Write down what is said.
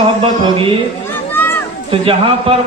मोहब्बत होगी तो जहां पर।